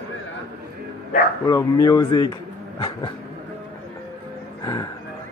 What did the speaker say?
Full of music.